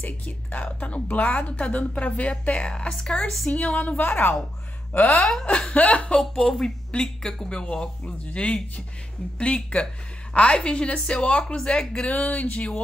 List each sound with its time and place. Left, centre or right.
0.0 s a woman's voice: left
2.9 s speech: centre
3.4 s a woman's voice: left
5.2 s a woman's voice: centre
6.3 s a woman's voice: centre
12.1 s a woman's voice: left